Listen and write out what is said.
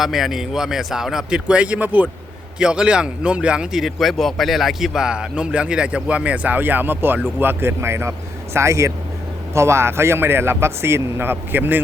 แม่นี่วัวแม่สาวนะครับทิดกวยยิ้มมาพูดเกี่ยวกับเรื่องนมเหลืองที่ทิดกวยบอกไปหลายๆคลิปว่านมเหลืองที่ได้จากวัวแม่สาวยาวมาป้อนลูกวัวเกิดใหม่นะครับสาเหตุ เพราะว่าเขายังไม่ได้รับวัคซีนนะครับเข็มหนึ่ง